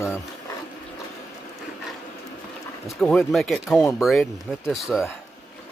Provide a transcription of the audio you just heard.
Let's go ahead and make that cornbread and let this.